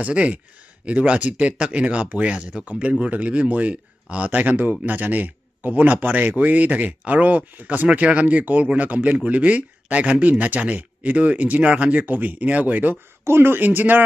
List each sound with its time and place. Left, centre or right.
0.0 s speech: right
13.2 s speech: right